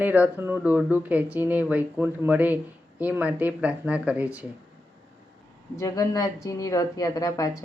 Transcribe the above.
રથનું દોરડું ખેંચીને વૈકુંઠ મળે એ માટે પ્રાર્થના કરે છે. જગન્નાથજીની રથયાત્રા પાછળ.